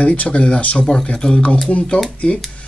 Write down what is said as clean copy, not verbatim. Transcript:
He dicho que le da soporte a todo el conjunto y